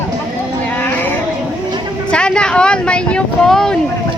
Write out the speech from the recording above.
Sana all may new phone.